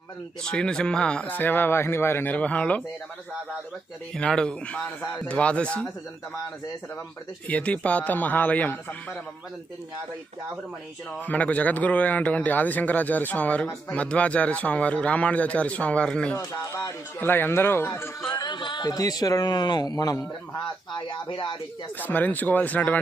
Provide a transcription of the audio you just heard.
శ్రీ నృసింహ సేవావాహిని వారి నిర్వహణలో ఈనాడు ద్వాదశి యతిపాత మహాలయం. మనకు జగద్గురువులైనటువంటి ఆదిశంకరాచార్య స్వామివారు, మధ్వాచార్య స్వామివారు, రామానుజాచార్య స్వామివారిని ఇలా ఎందరో యతీశ్వరులను మనం స్మరించుకోవాల్సినటువంటి.